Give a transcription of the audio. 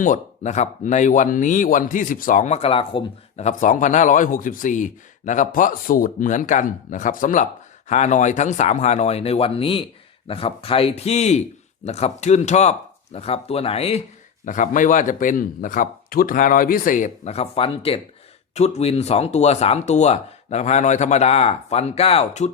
หมดนะครับในวันนี้วันที่ 12 มกราคมนะครับ2564นะครับเพราะสูตรเหมือนกันนะครับสำหรับฮานอยทั้ง 3 ฮานอยในวันนี้นะครับใครที่นะครับชื่นชอบนะครับตัวไหนนะครับไม่ว่าจะเป็นนะครับชุดฮานอยพิเศษนะครับฟัน 7 ชุดวิน 2 ตัว 3 ตัวนะครับฮานอยธรรมดาฟัน 9 ชุด